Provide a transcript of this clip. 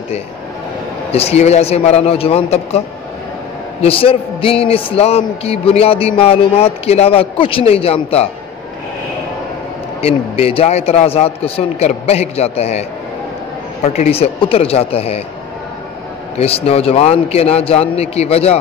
हैं, जिसकी वजह से हमारा नौजवान तबका जो सिर्फ दीन इस्लाम की बुनियादी मालूमात के अलावा कुछ नहीं जानता, इन बेजा एतराज़ात को सुनकर बहक जाता है, पटड़ी से उतर जाता है। तो इस नौजवान के ना जानने की वजह।